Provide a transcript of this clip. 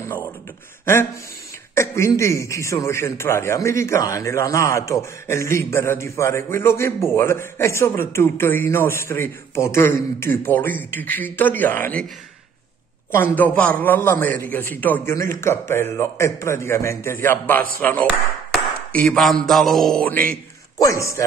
Nord. E quindi ci sono centrali americane, la NATO è libera di fare quello che vuole e soprattutto i nostri potenti politici italiani, quando parla l'America, si togliono il cappello e praticamente si abbassano i pantaloni. Questa è